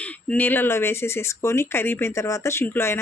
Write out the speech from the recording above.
నీళ్ళల్లో వేసేసేసుకొని కరిగిపోయిన తర్వాత షింక్లో అయినా.